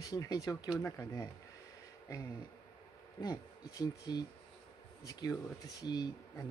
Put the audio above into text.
しない状況の中で、ね、一日時給、私、